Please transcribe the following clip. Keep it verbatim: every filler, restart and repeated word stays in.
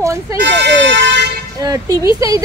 Phone से ही, TV से ही।